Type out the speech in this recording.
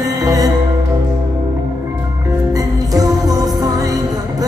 And you will find a